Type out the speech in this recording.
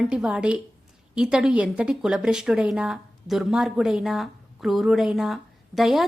వాడే. ఇతడు ఎంతటి కులభ్రష్టుడైనా, దుర్మార్గుడైనా, క్రూరుడైనా దయా.